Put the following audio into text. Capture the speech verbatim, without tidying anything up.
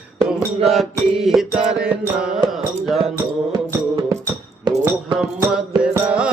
তোমরা কি তার নাম জানো গো? মোহাম্মদ।